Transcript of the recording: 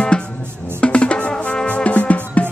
(no speech)